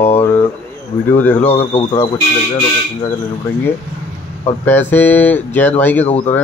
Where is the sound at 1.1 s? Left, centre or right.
Centre.